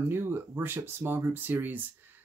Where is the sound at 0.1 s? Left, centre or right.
Right.